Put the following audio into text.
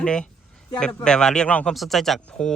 เด้ แบบว่าเรียกร้องความสนใจจากผั